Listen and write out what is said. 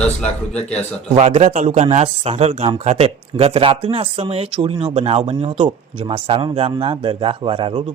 10 લાખ રૂપિયા કેશ હતા. વાગરા તાલુકાના સારર ગામ ખાતે ગત રાત્રિના સમયે ચોરીનો બનાવ બન્યો હતો, જેમાં સારણ ગામના દરગાહવાળા રોડ.